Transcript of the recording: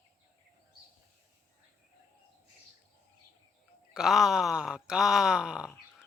কা কা।